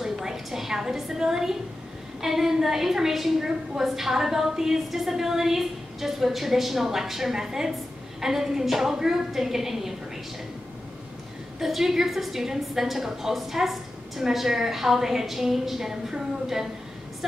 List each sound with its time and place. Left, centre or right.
0.0 s a sound: centre
2.2 s a woman's voice: centre
11.6 s a woman's voice: centre